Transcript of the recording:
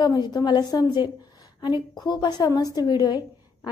म्हणजे तुम्हाला समजेल. आणि खूप असा मस्त व्हिडिओ आहे.